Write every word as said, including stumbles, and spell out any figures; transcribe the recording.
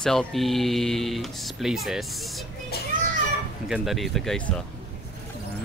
Selfie places. Ang ganda dito, guys, oh.